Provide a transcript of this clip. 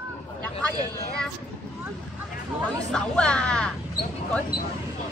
入下爺爺啊！舉手啊！舉。